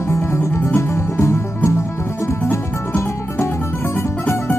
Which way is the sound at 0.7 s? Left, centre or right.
Left.